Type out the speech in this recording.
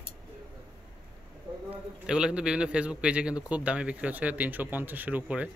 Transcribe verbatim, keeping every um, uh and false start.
এগুলো কিন্তু বিভিন্ন ফেসবুক পেজে কিন্তু খুব দামে বিক্রি হচ্ছে, তিনশো পঞ্চাশের উপরে।